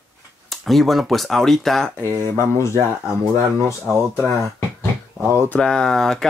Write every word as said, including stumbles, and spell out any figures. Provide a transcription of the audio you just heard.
Y bueno, pues ahorita eh, vamos ya a mudarnos a otra, a otra casa.